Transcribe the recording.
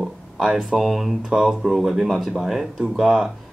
iPhone 12 Pro ဝယ်ပေးမှာဖြစ်ပါတယ်။သူက